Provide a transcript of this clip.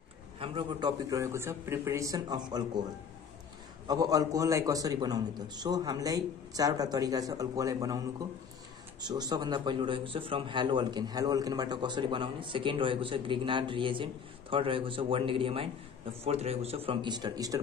हाम्रो अब टपिक रहेको छ preparation of alcohol. अब अल्कोहललाई कसरी बनाउने त? सो हामीलाई चारवटा तरिका छ अल्कोहललाई बनाउनुको। सो सबभन्दा पहिलो रहेको छ from hello alkane, hello अल्केनबाट कसरी बनाउने। सेकेन्ड रहेको छ Grignard reagent, third रहेको छ 1 डिग्री एमाइन र फोर्थ रहेको छ फ्रम इस्टर। इस्टर।